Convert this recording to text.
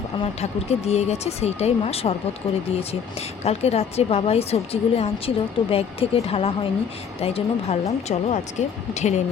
আমার ঠাকুরকে দিয়ে গেছে, সেইটাই মা শরবত করে দিয়েছে। কালকে রাত্রে বাবা এই সবজিগুলো আনছিল, তো ব্যাগ থেকে ঢালা হয়নি, তাই জন্য ভাবলাম চলো আজকে ঢেলে নিই।